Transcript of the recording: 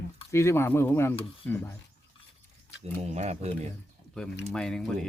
45 มื้อผมมันสบาย คือมุงมาเพิ่มอีก เพิ่มไม่หนึงพอดี